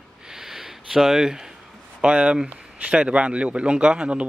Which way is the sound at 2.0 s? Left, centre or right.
Right.